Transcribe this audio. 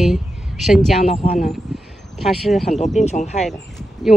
生姜的话呢，它是很多病虫害的。用。